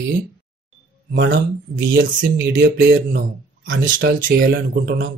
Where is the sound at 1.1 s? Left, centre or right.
Right.